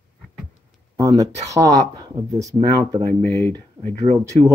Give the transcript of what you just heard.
On the top of this mount that I made, I drilled two